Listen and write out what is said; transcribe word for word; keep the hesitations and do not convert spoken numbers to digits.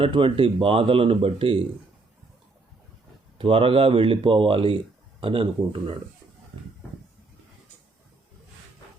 ఉన్నటువంటి బాధలను బట్టి త్వరగా వెళ్ళిపోవాలి అని అనుకుంటున్నాడు.